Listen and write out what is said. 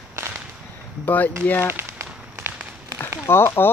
But yeah. Oh,